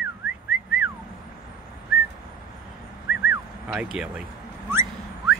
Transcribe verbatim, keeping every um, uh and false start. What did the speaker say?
Hi, Gilly.